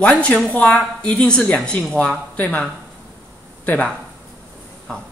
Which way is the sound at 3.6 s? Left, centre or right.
Centre.